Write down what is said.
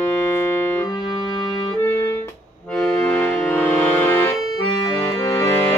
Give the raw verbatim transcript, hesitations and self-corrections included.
(no speech)